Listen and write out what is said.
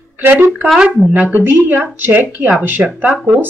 credit card नकदी या check की आवश्यकता को